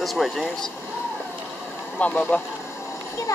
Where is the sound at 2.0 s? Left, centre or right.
Centre.